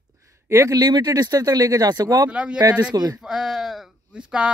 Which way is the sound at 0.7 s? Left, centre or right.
Right.